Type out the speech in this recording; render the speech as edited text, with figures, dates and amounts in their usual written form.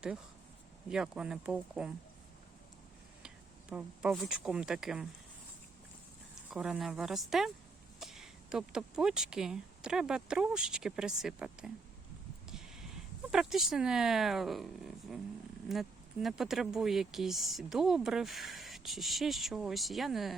Тих, як вони, пауком, павучком таким коренева росте. Тобто почки треба трошечки присипати. Ну, практично не потребує якісь добрив чи ще чогось. Я не